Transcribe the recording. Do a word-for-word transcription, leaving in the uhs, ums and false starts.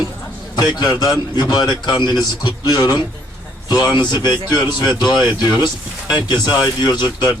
Tekrardan mübarek kandilinizi kutluyorum. Duanızı bekliyoruz ve dua ediyoruz. Herkese hayırlı yolculuklar.